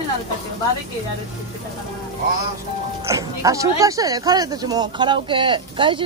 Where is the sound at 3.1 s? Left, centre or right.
Centre.